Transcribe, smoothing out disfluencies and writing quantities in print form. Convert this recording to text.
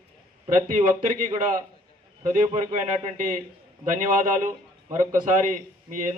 ప్రతి ఒక్కరికి కూడా హృదయపూర్వకమైనటువంటి ధన్యవాదాలు. మరొక్కసారి మీ.